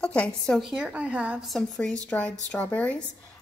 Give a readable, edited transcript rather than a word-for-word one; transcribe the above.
Okay, so here I have some freeze-dried strawberries.